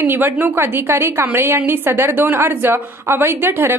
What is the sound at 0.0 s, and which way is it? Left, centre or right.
A woman's voice, right.